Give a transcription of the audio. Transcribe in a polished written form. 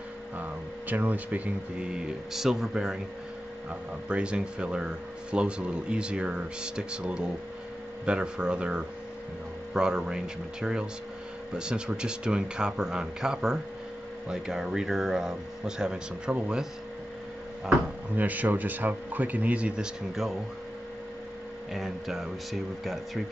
Generally speaking, the silver bearing brazing filler flows a little easier, sticks a little better for other, broader range of materials. But since we're just doing copper on copper, like our reader was having some trouble with, I'm going to show just how quick and easy this can go. And we see we've got three